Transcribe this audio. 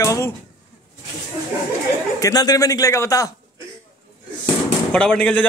बाबू कितना देर में निकलेगा बता, फटाफट निकल जा।